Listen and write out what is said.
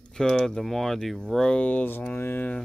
DeMar DeRozan.